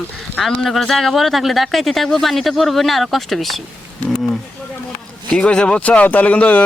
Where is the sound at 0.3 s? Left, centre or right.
Centre.